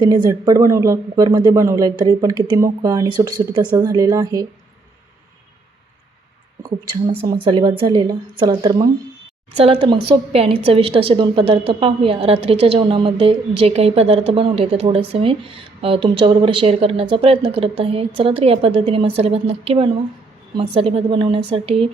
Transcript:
त्याने झटपट बनवला, कुकरमध्ये बनवला आहे तरी पण किती मोकळा आणि सुटसुटीत असा झालेला आहे. खूप छान असा मसाले भात झालेला. चला तर मग सोपे आणि चविष्ट असे दोन पदार्थ पाहूया. रात्रीच्या जेवणामध्ये जे काही पदार्थ बनवले ते थोडेसे मी तुमच्याबरोबर शेअर करण्याचा प्रयत्न करत आहे. चला तर या पद्धतीने मसाले भात नक्की बनवा. मसाले भात बनवण्यासाठी.